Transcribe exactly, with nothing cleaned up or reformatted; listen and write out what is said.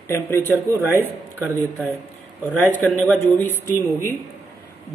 Temperature को rise कर देता है। और राइज करने के बाद जो भी स्टीम होगी।